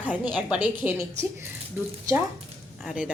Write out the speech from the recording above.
খাইনি, একবারেই খেয়ে নিচ্ছি দুধ চা। আর।